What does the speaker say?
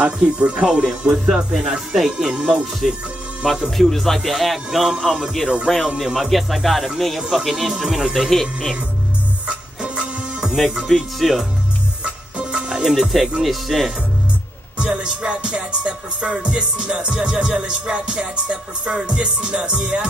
I keep recording. What's up and I stay in motion. My computers like to act dumb, I'ma get around them. I guess I got a million fucking instrumentals to hit in. Next beat, yeah. I am the technician. Jealous rap cats that prefer dissing us. Jealous rap cats that prefer dissing us. Yeah.